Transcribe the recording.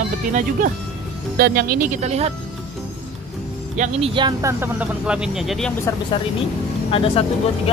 Betina juga. Dan yang ini kita lihat, yang ini jantan teman-teman kelaminnya. Jadi yang besar-besar ini ada 1, 2, 3,